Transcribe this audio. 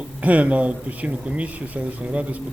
На постійну комісію селищної ради з